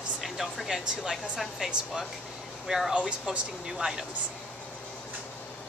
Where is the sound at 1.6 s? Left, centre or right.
Centre.